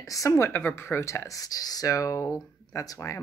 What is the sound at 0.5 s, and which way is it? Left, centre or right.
Speech, left.